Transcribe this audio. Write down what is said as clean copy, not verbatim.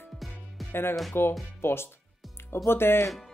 ένα κακό post. Οπότε.